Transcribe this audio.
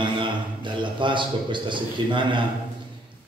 Dalla Pasqua, questa settimana.